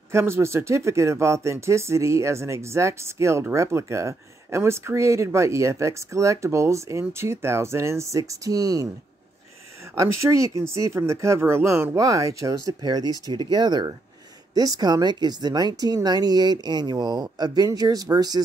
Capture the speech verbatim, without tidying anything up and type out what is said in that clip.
Comes with certificate of authenticity as an exact scaled replica and was created by E F X Collectibles in two thousand sixteen. I'm sure you can see from the cover alone why I chose to pair these two together. This comic is the nineteen ninety-eight annual Avengers versus.